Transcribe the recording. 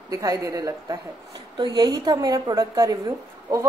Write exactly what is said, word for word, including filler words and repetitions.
दिखाई देने लगता है। तो यही था मेरा प्रोडक्ट का रिव्यू। ओवर।